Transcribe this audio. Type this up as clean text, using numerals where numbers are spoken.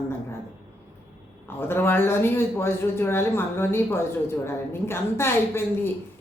రాదు. అవతల వాళ్ళలోని పాజిటివ్ చూడాలి, మనలోని పాజిటివ్ చూడాలండి. ఇంకంతా అయిపోయింది.